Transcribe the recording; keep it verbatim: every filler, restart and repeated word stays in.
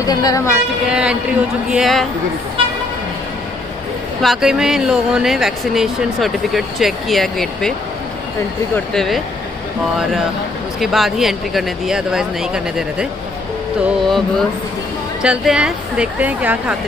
के अंदर हम आ चुके हैं, एंट्री हो चुकी है। वाकई में इन लोगों ने vaccination certificate check किया है गेट पे एंट्री करते हुए, और उसके बाद ही एंट्री करने दिया, अदरवाइज़ नहीं करने दे रहे थे। तो अब चलते हैं, देखते हैं क्या खाते।